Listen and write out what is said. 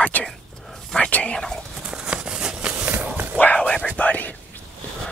Watching my channel. Wow, everybody.